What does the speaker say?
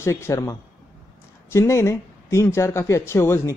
अभिषेक शर्मा। चेन्नई ने 3-4 काफ़ी अच्छे ओवर्स।